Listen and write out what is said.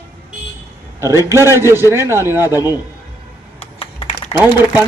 రెగ్యులరైజేషనే నా నినాదము. నవంబర్.